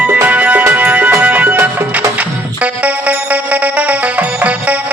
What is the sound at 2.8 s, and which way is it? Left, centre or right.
Music, right.